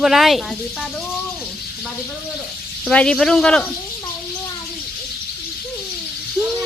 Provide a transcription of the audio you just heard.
บ่ได้ สบายดีป้าดุงสบายดีป้าดุงลูก สบายดีปะลุงก็ลูก